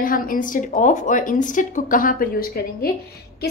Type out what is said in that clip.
हम instead of और instead को कहाँ पर यूज़ करेंगे?